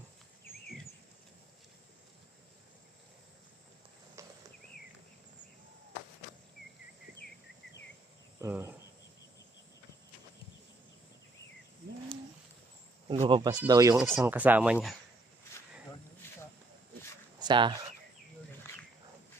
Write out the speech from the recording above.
Lumabas daw yung isang kasama niya. Sa.